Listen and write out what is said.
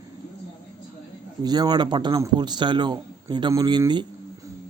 విజయవాడ పట్టణం పూర్తి స్థాయిలో నీట మునిగింది.